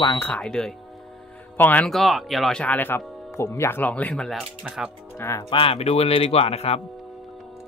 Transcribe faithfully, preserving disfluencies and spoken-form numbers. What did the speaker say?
วางขายเลย เพราะงั้นก็อย่ารอช้าเลยครับ ผมอยากลองเล่นมันแล้วนะครับ อ่าป้าไปดูกันเลยดีกว่านะครับ